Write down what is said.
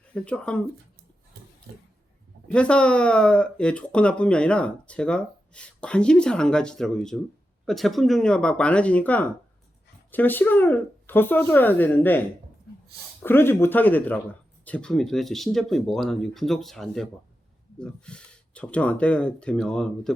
좀 회사의 좋고 나쁨이 아니라 제가 관심이 잘 안 가지더라고요, 요즘. 그러니까 제품 종류가 막 많아지니까 제가 시간을 더 써줘야 되는데 그러지 못하게 되더라고요. 제품이 도대체 신제품이 뭐가 나오는지 분석도 잘 안 되고. 그래서 적정한 때가 되면.